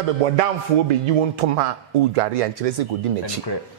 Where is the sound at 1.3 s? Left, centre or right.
Right.